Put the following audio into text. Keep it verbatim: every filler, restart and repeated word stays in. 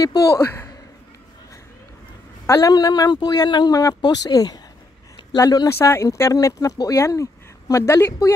Po, alam naman po yan ng mga post eh. Lalo na sa internet na po yan. Madali po yan.